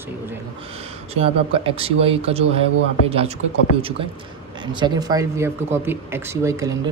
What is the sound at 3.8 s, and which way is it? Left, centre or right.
Speech, centre.